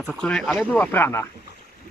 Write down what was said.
Co wczoraj, ale była prana.